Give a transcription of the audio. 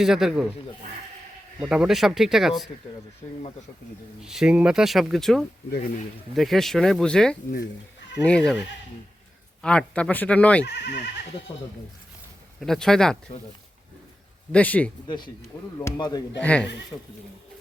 জাতের গরু। মোটামুটি সব ঠিকঠাক আছে। সব ঠিকঠাক আছে, শিং মাথা সব কিছু দেখে নিয়ে শিং মাথা সব কিছু দেখে নিয়ে যাবে। দেখে শুনে বুঝে নিয়ে যাবে। নিয়ে যাবে। 8, তারপর সেটা 9। না, এটা 6 দাঁত ভাই। এটা 6 দাঁত। 6 দাঁত। দেশি। দেশি গরু, লম্বা দেখে, হ্যাঁ। সব কিছু দেখে।